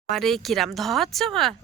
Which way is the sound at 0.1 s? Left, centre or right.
Centre.